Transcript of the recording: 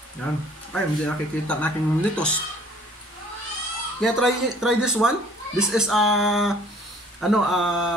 Yan. Ay, hindi nakikita ang aking litos. Yeah, try this one. This is ano.